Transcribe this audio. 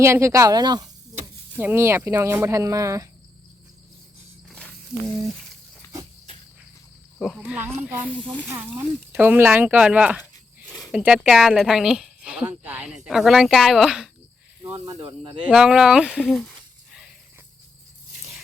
เฮียนคือเก่าแล้วเนาะ เงียบๆพี่น้องยังบ่ทันมา ถมหลังมันก่อนถมขางมัน ทมล้างก่อนบ่ มันจัดการเลยทางนี้ ออกกำลังกายหน่อย ออกกำลังกายบ่ นอนมาดนนะเด้ ลองลอง